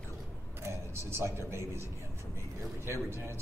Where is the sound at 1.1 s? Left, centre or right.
Right.